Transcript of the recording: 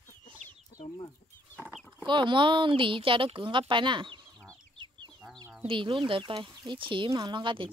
Có món đi cho nó cứ gặp bài nè. Đi luôn được bài, ít chỉ mà nó cái.